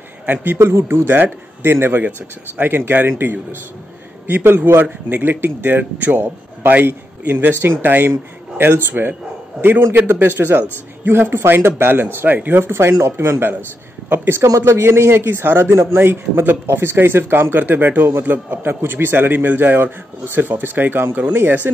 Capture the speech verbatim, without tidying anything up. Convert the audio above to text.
And people who do that, they never get success. I can guarantee you this. People who are neglecting their job by investing time elsewhere, they don't get the best results. You have to find a balance, right? You have to find an optimum balance. अब इसका मतलब ये नहीं है कि सारा दिन अपना ही मतलब ऑफिस का ही सिर्फ काम करते बैठो, मतलब अपना कुछ भी सैलरी मिल जाए और सिर्फ ऑफिस का ही काम करो, नहीं, ऐसे।